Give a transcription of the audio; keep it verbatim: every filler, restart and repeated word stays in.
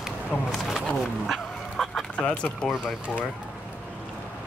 Almost. Oh. So that's a four by four.